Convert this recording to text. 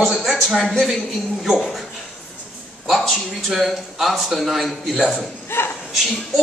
Was at that time living in New York, but she returned after 9/11. She